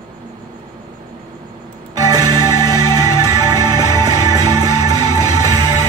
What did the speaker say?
(no speech)